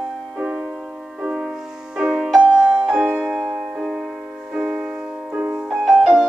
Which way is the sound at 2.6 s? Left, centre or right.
Right.